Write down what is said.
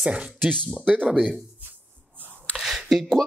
Certíssima. Letra B. Enquanto